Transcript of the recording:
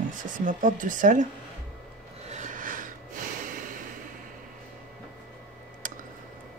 Ça, c'est ma porte de salle.